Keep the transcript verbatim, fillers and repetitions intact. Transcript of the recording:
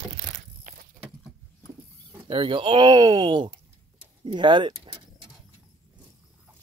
There we go. Oh! You had it.